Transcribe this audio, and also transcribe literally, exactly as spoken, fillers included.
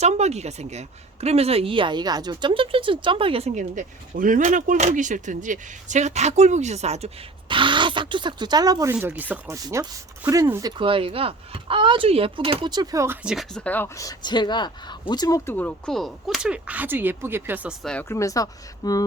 점박이가 생겨요. 그러면서 이 아이가 아주 점점점점 점박이가 생기는데 얼마나 꼴보기 싫든지 제가 다 꼴보기 싫어서 아주 다 싹둑싹둑 잘라버린 적이 있었거든요. 그랬는데 그 아이가 아주 예쁘게 꽃을 펴가지고서요. 제가 오주목도 그렇고 꽃을 아주 예쁘게 폈었어요. 그러면서 음.